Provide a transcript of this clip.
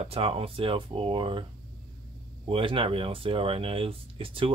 Laptop on sale for, well, it's not really on sale right now. It's two.